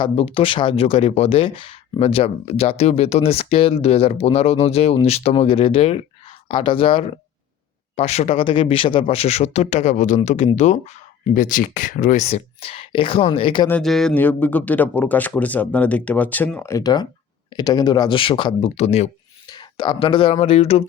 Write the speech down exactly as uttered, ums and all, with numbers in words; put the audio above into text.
খাতভুক্ত সাহায্যকারী পদে জাতীয় বেতন স্কেল দুই হাজার পনেরো অনুযায়ী উনিশতম গ্রেডের আট হাজার পাঁচশো টাকা থেকে বিশ হাজার পাঁচশো সত্তর টাকা পর্যন্ত কিন্তু বেসিক রয়েছে। এখন এখানে যে নিয়োগ বিজ্ঞপ্তিটা প্রকাশ করেছে, আপনারা দেখতে পাচ্ছেন, এটা এটা কিন্তু রাজস্ব খাতভুক্ত নিয়োগ। আপনারা যারা আমার ইউটিউব।